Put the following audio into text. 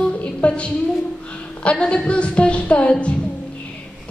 И почему, а надо просто ждать.